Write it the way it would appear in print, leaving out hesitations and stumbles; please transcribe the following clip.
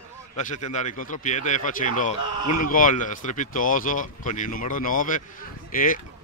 Lasciati andare in contropiede facendo un gol strepitoso con il numero 9 e.